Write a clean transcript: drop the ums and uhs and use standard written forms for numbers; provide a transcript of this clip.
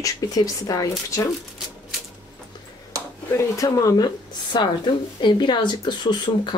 Küçük bir tepsi daha yapacağım. Böreği tamamen sardım. Birazcık da sosum kaldı.